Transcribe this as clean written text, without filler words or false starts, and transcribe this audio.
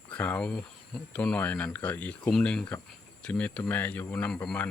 ขาวตัวน้อยนั่นก็อีกกลุ่มหนึ่งครับสิมีตัวแม่อยู่นำประมาณ